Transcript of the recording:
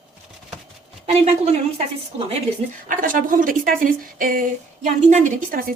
Ben eldiven kullanıyorum. İsterseniz siz kullanmayabilirsiniz. Arkadaşlar bu hamuru da isterseniz yani dinlendirin, istemezseniz.